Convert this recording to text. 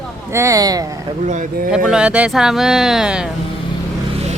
네. 배불러야 돼. 배불러야 돼, 사람은.